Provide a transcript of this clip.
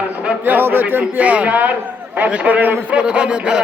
কে হবে চ্যাম্পিয়ন, একটু কমেন্টস করে জানিয়ে দেন।